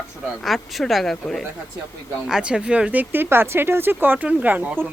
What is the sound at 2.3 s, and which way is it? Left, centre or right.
A man's voice, centre.